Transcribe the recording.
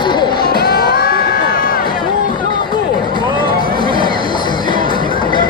조현우, 그리고 김승규, 김태양.